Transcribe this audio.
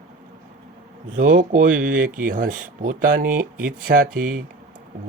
જો કોઈ વિવેકી હંસ પોતાની ઈચ્છાથી.